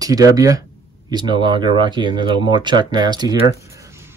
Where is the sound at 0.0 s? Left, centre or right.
Centre.